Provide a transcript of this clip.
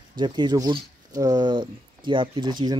जबकि जो वुड की आपकी जो चीज़ें।